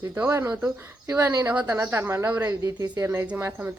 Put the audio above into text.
ધોવાનું હતું. શિવાનીને હોતા અત્યારમાં નવરાવી દીધી છે અને હજી માથામાં.